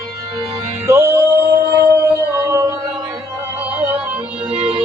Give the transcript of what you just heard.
દો.